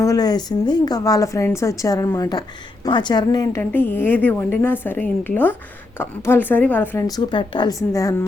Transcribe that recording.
వేసింది. ఇంకా వాళ్ళ ఫ్రెండ్స్ వచ్చారనమాట. మా చరణ్ ఏంటంటే ఏది వండినా సరే ఇంట్లో కంపల్సరీ వాళ్ళ ఫ్రెండ్స్కి పెట్టాల్సిందే అనమాట.